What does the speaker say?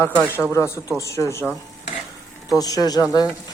Arkadaşlar, burası Tostçu Özcan. Tostçu Özcan'da.